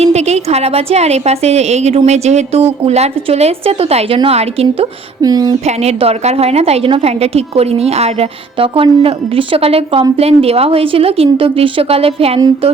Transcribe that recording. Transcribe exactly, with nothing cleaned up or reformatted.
দিন থেকেই খারাপ আছে। আর এপাশে এই রুমে যেহেতু কুলার চলে এসছে, তো তাই জন্য আর কিন্তু ফ্যানের দরকার হয় না, তাই জন্য ফ্যানটা ঠিক করিনি। আর তখন গ্রীষ্মকালে কমপ্লেন দেওয়া হয়েছিল, কিন্তু গ্রীষ্মকালে ফ্যান তো।